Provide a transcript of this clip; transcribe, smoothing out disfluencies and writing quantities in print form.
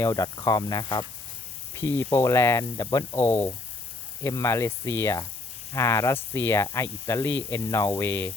.com นะครับ P โปแลนด์ O M มาเลเซีย R รัสเซีย I อิตาลี N นอร์เวย์